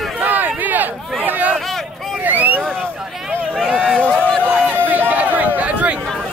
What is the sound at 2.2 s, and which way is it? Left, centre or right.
Vehicle, right.